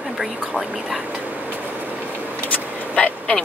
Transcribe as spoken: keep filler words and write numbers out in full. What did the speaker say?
Remember you calling me that. But anyway.